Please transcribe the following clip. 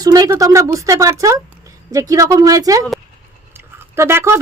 শুনেই তো তোমরা বুঝতে পারছো যে কিরকম হয়েছে। তো দেখো।